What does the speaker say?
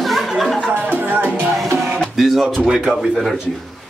This is how to wake up with energy.